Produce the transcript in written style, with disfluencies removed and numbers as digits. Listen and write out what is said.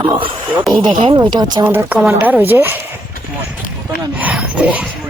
এই দেখেন, ওইটা হচ্ছে আমাদের কমান্ডার, ওই যে।